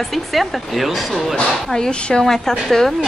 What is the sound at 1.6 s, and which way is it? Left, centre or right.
Speech, centre.